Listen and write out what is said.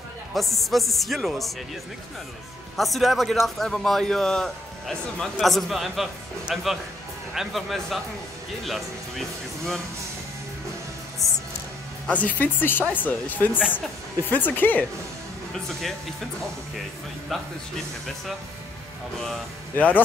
Was ist hier los? Ja, hier ist nichts mehr los. Hast du dir einfach gedacht, einfach mal hier... Weißt du, manchmal muss man einfach mal Sachen gehen lassen, so wie Frisuren. Also ich find's nicht scheiße. Ich find's okay. Findest du okay? Ich find's auch okay. Ich dachte, es steht mir besser, aber... Ja, du hast